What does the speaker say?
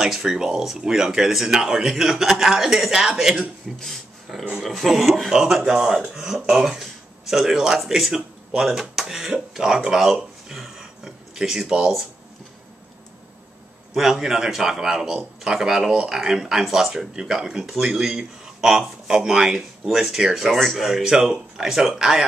Likes free balls. We don't care. This is not organic. How did this happen? I don't know. Oh my god. Oh, so there's lots of things I want to talk about. Casey's balls. Well, you know, they're talk aboutable. Talk aboutable. I'm flustered. You've got me completely off of my list here. So I.